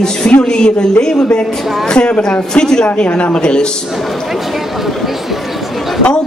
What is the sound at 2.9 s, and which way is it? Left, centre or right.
Speech, left.